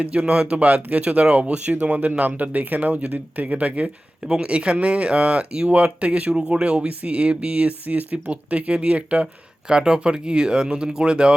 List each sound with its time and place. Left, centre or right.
0.0 s speech: right